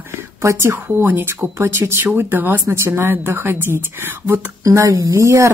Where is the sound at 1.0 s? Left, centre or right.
Right.